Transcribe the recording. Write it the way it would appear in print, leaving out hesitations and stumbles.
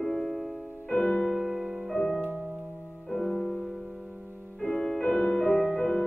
(no speech)